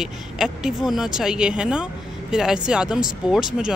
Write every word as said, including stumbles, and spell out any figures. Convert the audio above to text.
Active होना चाहिए, है ना। फिर ऐसे आदम स्पोर्ट्स में।